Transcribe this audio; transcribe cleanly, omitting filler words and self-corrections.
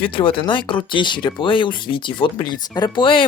Висвітлювати найкрутіші реплеї у світі Футбліц. Реплеї.